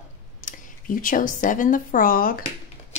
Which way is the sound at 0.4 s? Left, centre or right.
Left.